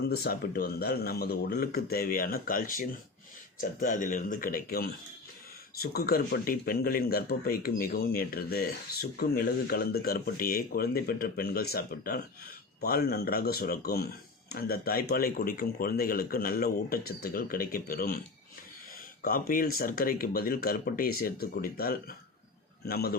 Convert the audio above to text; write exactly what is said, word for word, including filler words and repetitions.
சாப்பிட்டு வந்தால் நமது உடலுக்கு தேவையான கால்சியம் சத்து அதிலிருந்து கிடைக்கும். சுக்கு கருப்பட்டி பெண்களின் கர்ப்பப்பைக்கு மிகவும் ஏற்றது. சுக்கு மிளகு கலந்து கருப்பட்டியை குழந்தை பெற்ற பெண்கள் சாப்பிட்டால் பால் நன்றாக சுரக்கும். அந்த தாய்ப்பாலை குடிக்கும் குழந்தைகளுக்கு நல்ல ஊட்டச்சத்துக்கள் கிடைக்கப்பெறும். காப்பியில் சர்க்கரைக்கு பதில் கருப்பட்டியை சேர்த்து குடித்தால் நமது.